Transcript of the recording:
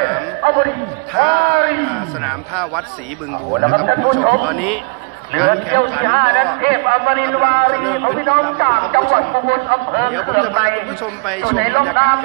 อมรินทร์วารี สนามท่าวัดศรีบึงบูรนะครับคุณผู้ชมตอนนี้ เหลือเที่ยวที่5นั้นเทพอมรินทร์วารีของพี่น้องจากจังหวัดอุบลอำเภอ เดี๋ยวผมจะพาคุณผู้ชมไปชม อยู่ในร่องน้ำ